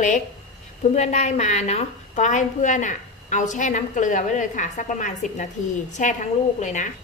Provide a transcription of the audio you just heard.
ล็กๆเพื่อนๆได้มาเนาะก็ให้เพื่อนอะเอาแช่น้ำเกลือไว้เลยค่ะสักประมาณ10 นาทีแช่ทั้งลูกเลยนะ